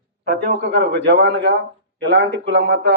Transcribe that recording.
ప్రతి ఒక్కరు ఒక జవాన్గా ఎలాంటి కుల మత.